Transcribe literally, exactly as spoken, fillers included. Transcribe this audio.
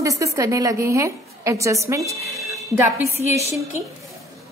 Discuss करने लगे हैं एडजस्टमेंट डेप्रिसिएशन की।